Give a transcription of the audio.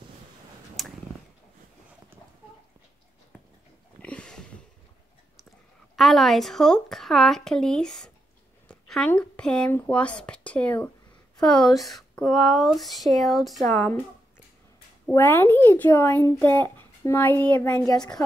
Allies: Hulk, Hercules, Hank Pym, Wasp 2. Foes: Skrulls, Shield, Zom. When he joined the Mighty Avengers,